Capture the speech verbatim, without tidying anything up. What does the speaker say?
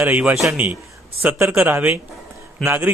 रहिवाशांनी सतर्क राहावे. नागरिक.